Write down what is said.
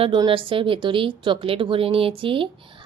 ডোনাটসের ভেতরেই চকলেট ভরে নিয়েছি।